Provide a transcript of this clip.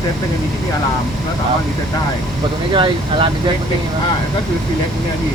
Set เป็นกรณีที่มี alarm แล้วสามารถ reset ได้ กดตรงนี้ใช่ไหม alarm reset เมื่อกี้ใช่ไหม ก็คือ select เนี่ยพี่